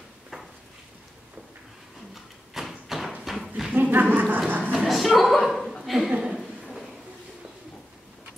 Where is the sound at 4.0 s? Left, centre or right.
Right.